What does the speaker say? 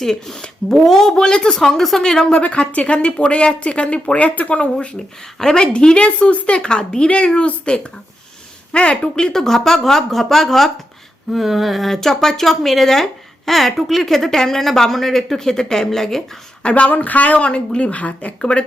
বউ বলেছে সঙ্গে সঙ্গে এরমভাবে খাচ্ছে, এখান দিয়ে পড়ে যাচ্ছে, এখান দিয়ে পড়ে যাচ্ছে, কোনো হুঁশ নেই। আরে ভাই ধীরে সুস্থে খা, ধীরে সুস্থে খা। হ্যাঁ, টুকলি তো ঘপা ঘপ ঘপা ঘপ চপা চপ মেরে দেয়। হ্যাঁ, টুকলির খেতে টাইম লাগে না, বামনের একটু খেতে টাইম লাগে। আর বামন খায়ও অনেকগুলি ভাত একেবারে।